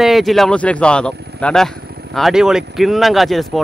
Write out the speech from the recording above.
ചില്ലാ ബ്ലൂസിലേക്ക് സ്വാഗതം. ദാണ്ടെ അടിപൊളി കിണ്ണം കാച്ചിയ സ്പോട്ട്.